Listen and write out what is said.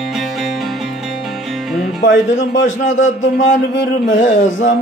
Baydığın başına da duman vermez.